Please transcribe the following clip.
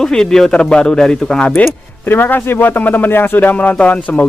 Video terbaru dari Tukang AB. Terima kasih buat teman-teman yang sudah menonton. Semoga